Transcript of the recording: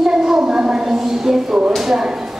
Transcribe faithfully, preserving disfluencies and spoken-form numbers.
正后，麻烦您直接左转。